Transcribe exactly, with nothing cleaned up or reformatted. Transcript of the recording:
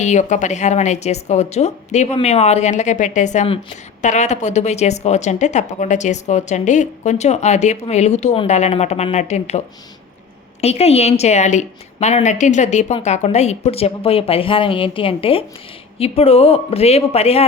ఈ యొక్క పరిహారం అనేది చేసుకోవచ్చు. దీపం మేము ఆరు గంటలకే పెట్టేసాం, తర్వాత పొద్దుపోయి చేసుకోవచ్చు అంటే తప్పకుండా చేసుకోవచ్చండి. కొంచెం ఆ దీపం వెలుగుతూ ఉండాలన్నమాట మన నట్టింట్లో. ఇక ఏం చేయాలి, మనం నట్టింట్లో దీపం కాకుండా ఇప్పుడు చెప్పబోయే పరిహారం ఏంటి అంటే, ఇప్పుడు రేపు పరిహారం.